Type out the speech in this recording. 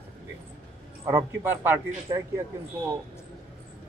सकते हैं। और अब की बार पार्टी ने तय किया कि उनको।